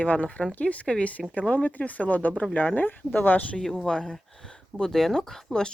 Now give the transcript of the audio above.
Івано-Франківська, 8 кілометрів, село Добровляни. До вашої уваги будинок, площа.